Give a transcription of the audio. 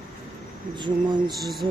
Джуманджи.